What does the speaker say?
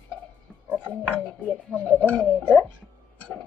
අපි මේ විදියට හොඳට මේක.